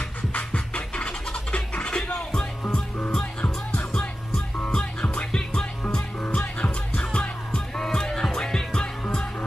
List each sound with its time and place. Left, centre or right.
0.3 s scratching: left
3.1 s music: left
6.2 s music: left
7.0 s music: left